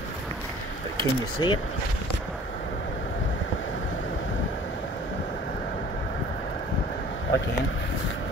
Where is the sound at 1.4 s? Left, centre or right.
Centre.